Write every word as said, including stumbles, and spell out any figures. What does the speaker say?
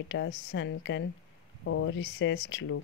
It a sunken or recessed look.